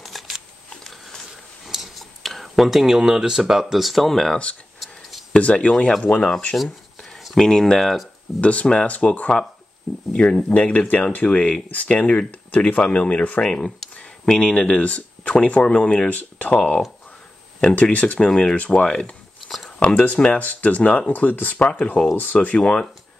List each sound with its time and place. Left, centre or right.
0.0 s a sound: centre
5.4 s speech: left
6.5 s speech: centre
8.4 s speech: left
11.2 s speech: centre
11.7 s speech: left
12.0 s speech: centre
16.1 s speech: left
17.9 s speech: left
18.3 s speech: centre
21.1 s speech: left
21.6 s speech: left
22.1 s speech: left
22.6 s speech: centre